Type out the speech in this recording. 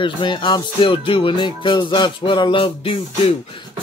Man, I'm still doing it because that's what I love to do.